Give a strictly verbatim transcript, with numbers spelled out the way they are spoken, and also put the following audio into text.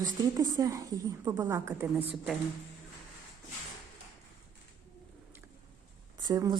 Зустрітися і побалакати на цю тему. Це в